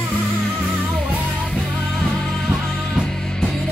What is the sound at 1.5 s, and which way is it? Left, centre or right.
Music, centre.